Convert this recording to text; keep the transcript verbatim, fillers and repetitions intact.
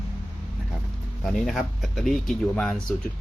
นะครับ ตอนนี้นะครับแบตเตอรี่กินอยู่ประมาณ